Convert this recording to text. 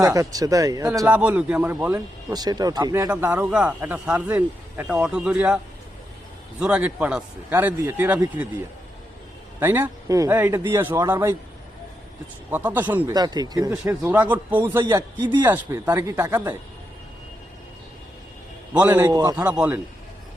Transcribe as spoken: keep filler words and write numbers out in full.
দেখাচ্ছে তাই। আচ্ছা। তাহলে লাভ হলো কি আমার বলেন? সেটাও ঠিক। আপনি একটা দারোগা, একটা সার্জেন্ট, একটা অটো দরিয়া জোড়া গেট পাঠাচ্ছে, কারে দিয়ে? টেরা বিক্রি দিয়ে, তাই না? হুম। হ্যাঁ, এটা দিয়ে আসো অর্ডার ভাই, কথা তো শুনবে। তা ঠিক, কিন্তু সে জোড়াগেট পৌঁছাইয়া কি দিয়ে আসবে? তারে কি টাকা দেয় বলেন? এই ও, কথাটা বলেন।